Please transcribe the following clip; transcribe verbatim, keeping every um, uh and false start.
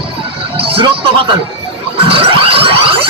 スロットバトル。